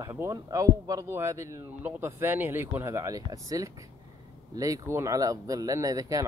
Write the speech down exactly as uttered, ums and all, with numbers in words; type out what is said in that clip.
تلاحظون. أو برضو هذه النقطة الثانية لا يكون هذا عليه السلك، لا يكون على الظل، لأن إذا كان.